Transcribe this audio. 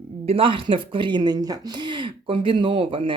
Бінарне вкорінення, комбіноване.